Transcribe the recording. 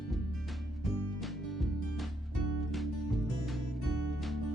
(no speech)